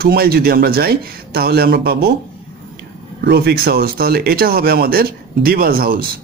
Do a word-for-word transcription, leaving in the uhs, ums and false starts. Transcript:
Two mile যদি আমরা যাই তাহলে আমরা পাবো রফিক্স হাউস। তাহলে এটা হবে আমাদের দিবাজ হাউস।